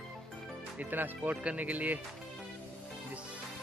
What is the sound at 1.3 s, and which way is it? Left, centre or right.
Speech, right.